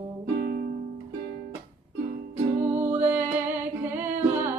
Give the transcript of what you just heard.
¿Tú de qué vas?